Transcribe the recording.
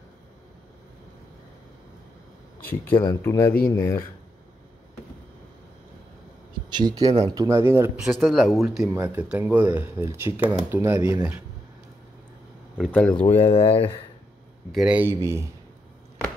Chicken and tuna dinner. Chicken and tuna dinner. Pues esta es la última que tengo del chicken and tuna dinner. Ahorita les voy a dar gravy.